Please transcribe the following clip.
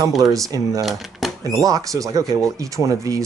Tumblers in the lock, so it's like, okay, well, each one of these